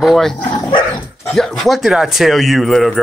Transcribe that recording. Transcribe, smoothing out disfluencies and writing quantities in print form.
Boy. Yeah, what did I tell you, little girl?